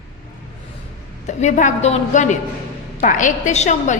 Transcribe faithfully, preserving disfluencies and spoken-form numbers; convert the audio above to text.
विभाग दोन गणित. पहा, एक ते शंभर.